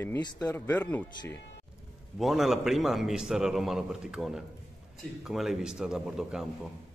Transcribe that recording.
Mister Vernucci. Buona la prima, mister Romano Perticone. Sì. Come l'hai vista da bordo campo?